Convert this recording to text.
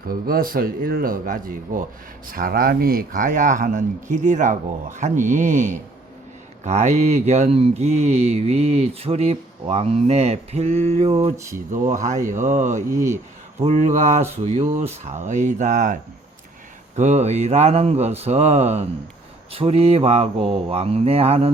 그것을 일러 가지고 사람이 가야 하는 길이라고 하니 가이견기위 출입 왕래 필류 지도하여 이 불가수유 사의다. 그 의라는 것은 출입하고 왕래하는.